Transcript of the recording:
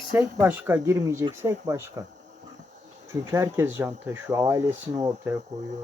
Başka, girmeyeceksek başka. Çünkü herkes can taşıyor, ailesini ortaya koyuyor.